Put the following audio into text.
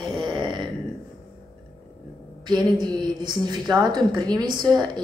Pieni di significato in primis.